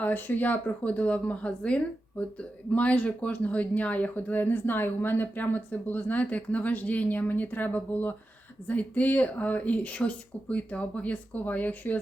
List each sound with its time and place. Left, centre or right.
0.0 s speech: left